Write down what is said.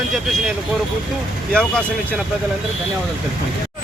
అని చెప్పేసి నేను కోరుకుంటూ ఈ అవకాశం ఇచ్చిన ప్రజలందరికీ ధన్యవాదాలు తెలుపుకుంటున్నాను.